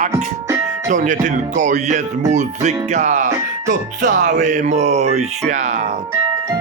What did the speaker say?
To nie tylko jest muzyka, to cały mój świat.